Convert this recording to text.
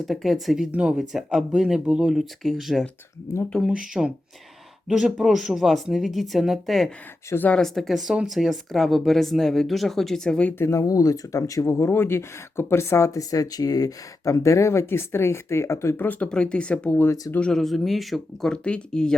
Таке це відновиться, аби не було людських жертв. Ну, тому що дуже прошу вас, не ведіться на те, що зараз таке сонце яскраве, березневе, дуже хочеться вийти на вулицю, там, чи в огороді коперсатися, чи там дерева ті стригти, а то й просто пройтися по вулиці. Дуже розумію, що кортить, і я.